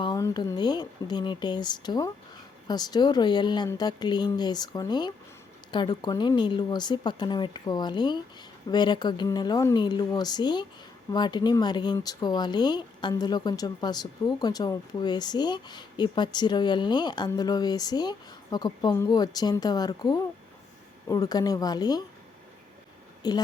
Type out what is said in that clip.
బాగుంటుంది దీని taste. First రొయ్యల్ని అంతా క్లీన్ చేసుకొని కడుక్కొని నీళ్ళు పోసి పక్కన పెట్టుకోవాలి. వేరొక గిన్నెలో నీళ్ళు పోసి వాటిని మరిగించుకోవాలి. అందులో కొంచెం పసుపు, కొంచెం ఉప్పు వేసి ఈ పచ్చి రొయ్యల్ని అందులో వేసి ఒక పొంగు వచ్చేంత వరకు ఉడకనివ్వాలి. ఇలా.